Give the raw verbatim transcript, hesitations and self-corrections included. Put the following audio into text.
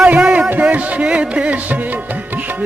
দেশে দেশে।